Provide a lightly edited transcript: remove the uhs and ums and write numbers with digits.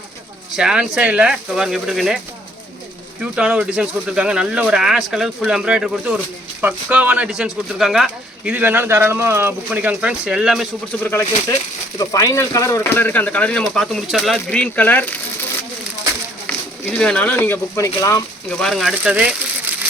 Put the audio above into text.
சான்ஸே இல்லை. இப்போ பாருங்க எப்படி இருக்குன்னு. க்யூட்டான ஒரு டிசைன்ஸ் கொடுத்துருக்காங்க. நல்ல ஒரு ash colour, full embroidery கொடுத்து ஒரு பக்காவான டிசைன்ஸ் கொடுத்துருக்காங்க. இது வேணாலும் தாராளமாக புக் பண்ணிக்காங்க ஃப்ரெண்ட்ஸ். எல்லாமே super super collections. இப்போ ஃபைனல் கலர் ஒரு கலர் இருக்குது. அந்த கலரையும் நம்ம பார்த்து முடிச்சிடலாம். Green colour. இது வேணாலும் நீங்கள் புக் பண்ணிக்கலாம். இங்கே பாருங்கள் அடுத்தது.